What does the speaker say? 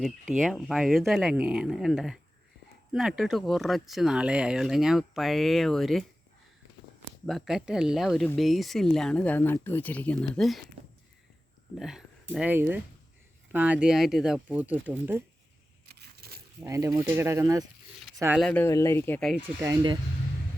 കിട്ടിയ വഴുതലങ്ങയാണ് കണ്ട. നട്ടിട്ട് കുറച്ച് നാളേ ആയുള്ളൂ. ഞാൻ പഴയ ഒരു ബക്കറ്റല്ല, ഒരു ബേസിനിലാണ് ഇതാ നട്ടു വച്ചിരിക്കുന്നത്. ഇത് ഇപ്പം ആദ്യമായിട്ട് ഇതാ പൂത്തിട്ടുണ്ട്. അതിന്റെ മുട്ടിൽ കിടക്കുന്ന സാലഡ് വെള്ളരിക്ക കഴിച്ചിട്ട് അതിന്റെ.